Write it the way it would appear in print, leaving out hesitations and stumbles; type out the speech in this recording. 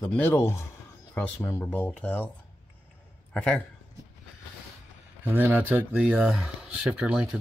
The middle crossmember bolt out right there. And then I took the shifter link